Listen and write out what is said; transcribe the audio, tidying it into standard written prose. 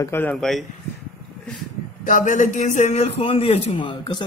का जान पाई। का बेले 300 ml खून दिए छुमा कसं।